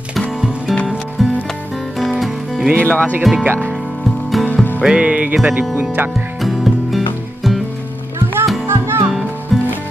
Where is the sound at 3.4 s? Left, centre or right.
Right.